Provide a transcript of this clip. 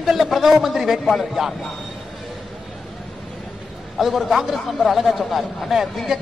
உங்கள பிரதம மந்திரி வேட்பாளர் யார்? அதுக்கு ஒரு காங்கிரஸ் நண்பர் அழகா சொன்னார், அண்ணே.